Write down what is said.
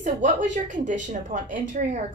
So what was your condition upon entering our